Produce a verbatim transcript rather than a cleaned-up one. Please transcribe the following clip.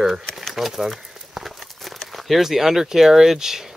Or something. Here's the undercarriage.